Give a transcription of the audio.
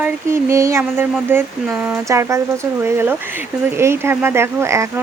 আর কি নেই আমাদের মধ্যে, 4-5 বছর হয়ে গেল, কিন্তু এই ঠাম্মা দেখো এখন।